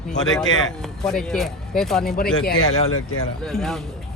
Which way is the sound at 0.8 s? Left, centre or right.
Centre.